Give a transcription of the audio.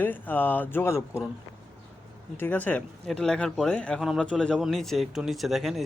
যোগাযোগ করুন, ঠিক আছে? এটা লেখার পরে এখন আমরা চলে যাব নিচে, একটু নিচে দেখেন এই।